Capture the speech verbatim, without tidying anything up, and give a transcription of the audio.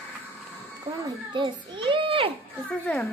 Going like this. Yeah! This is a